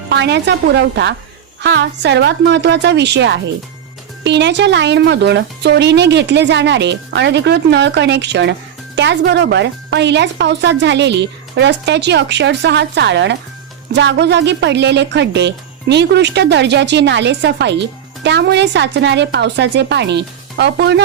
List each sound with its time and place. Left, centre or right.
0.1 s a woman's voice: right